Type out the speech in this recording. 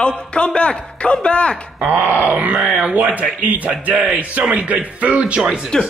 Come back! Come back! Oh man, what to eat today? So many good food choices.